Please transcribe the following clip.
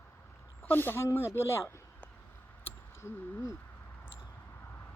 คนก็แฮ่งมืดอยู่แล้ว